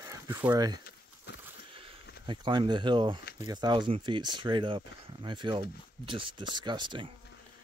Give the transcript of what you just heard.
Before I climbed the hill like 1,000 feet straight up, and I feel just disgusting.